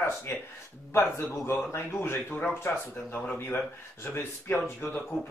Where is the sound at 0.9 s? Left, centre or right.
Left.